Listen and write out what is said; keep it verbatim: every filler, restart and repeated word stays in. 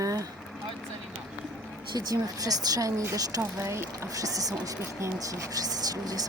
Siedzimy w przestrzeni deszczowej, a wszyscy są uśmiechnięci. Wszyscy ci ludzie są.